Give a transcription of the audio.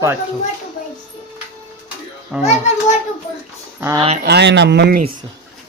પાછું. હા, આ એના મમ્મી છે.